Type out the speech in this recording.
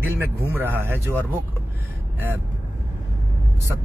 दिल में घूम रहा है, जो अरबों।